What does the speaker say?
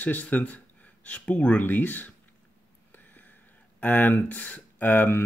Assistant spool release, and